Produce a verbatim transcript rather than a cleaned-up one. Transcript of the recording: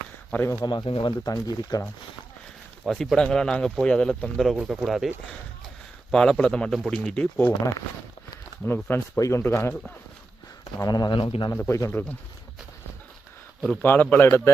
மறைமுகமாக இங்கே வந்து தங்கி இருக்கலாம். வசிப்பிடங்களை நாங்கள் போய் அதில் தொந்தரவு கொடுக்கக்கூடாது. வாழைப்பழத்தை மட்டும் பிடுங்கிட்டு போவோம்னா முன்னுக்கு ஃப்ரெண்ட்ஸ் போய் கொண்டிருக்காங்க. நாமளும் அதை நோக்கி நடந்து போய் கொண்டிருக்கோம். ஒரு வாழைப்பழ இடத்தை.